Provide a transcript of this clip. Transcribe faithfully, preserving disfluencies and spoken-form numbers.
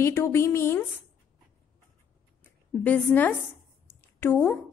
B to B means business to.